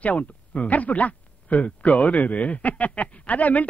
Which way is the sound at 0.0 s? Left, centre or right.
Left.